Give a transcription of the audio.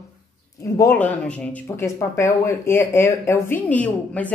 Embolando, gente, porque esse papel é o vinil, mas